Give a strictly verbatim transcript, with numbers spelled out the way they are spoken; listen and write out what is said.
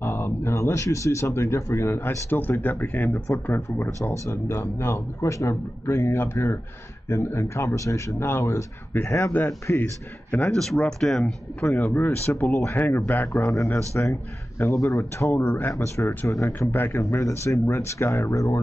Um, and unless you see something different in it, I still think that became the footprint for what it's all said and done. Now, the question I'm bringing up here in, in conversation now is, we have that piece, and I just roughed in, putting a very simple little hangar background in this thing, and a little bit of a tone or atmosphere to it, and then come back and mirror that same red sky or red orange.